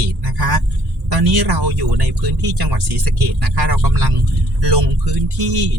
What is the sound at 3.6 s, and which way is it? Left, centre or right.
Speech, right.